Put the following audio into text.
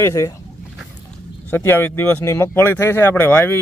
છે. 27 દિવસની મગફળી થઈ છે. આપણે વાવી.